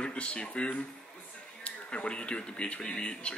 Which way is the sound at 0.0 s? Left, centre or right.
Left.